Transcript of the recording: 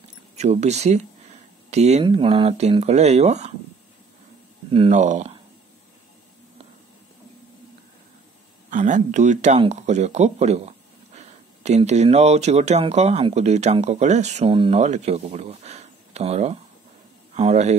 24, 3 ଗୁଣନ 3 କଲେ ହେଇଯିବ 9। ଆମେ ଦୁଇଟା ଅଙ୍କ କରିବାକୁ ପଡ଼ିବ। 3 3 9 ହେଉଛି ଗୋଟିଏ ଅଙ୍କ, ଆମକୁ ଦୁଇଟା ଅଙ୍କ କଲେ 0 9 ଲେଖିବାକୁ ପଡ଼ିବ। ତମର ଆମର।